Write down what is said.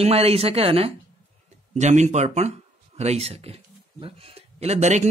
રહી શકે અને જમીન પર પણ રહી શકે. એટલે દરેકની.